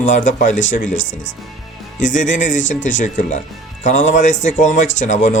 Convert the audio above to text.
Yorumlarda paylaşabilirsiniz. İzlediğiniz için teşekkürler. Kanalıma destek olmak için abone